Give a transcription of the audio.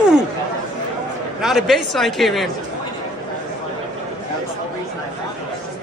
Now the baseline came in.